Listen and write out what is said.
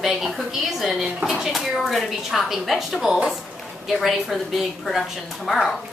Baking cookies, and in the kitchen here we're going to be chopping vegetables. Get ready for the big production tomorrow.